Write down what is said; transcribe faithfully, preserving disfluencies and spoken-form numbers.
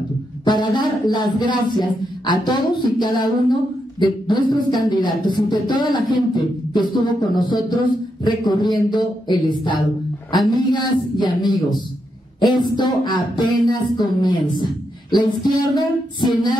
Para dar las gracias a todos y cada uno de nuestros candidatos y de toda la gente que estuvo con nosotros recorriendo el estado. Amigas y amigos, esto apenas comienza. La izquierda, si en